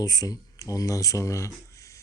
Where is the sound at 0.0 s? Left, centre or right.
Left.